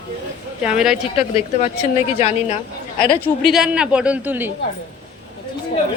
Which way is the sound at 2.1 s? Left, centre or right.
Left.